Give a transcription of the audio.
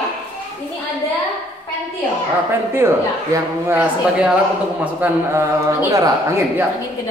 Ini ada pentil. Pentil ya, yang sebagai alat untuk memasukkan udara, angin, ya. Angin ke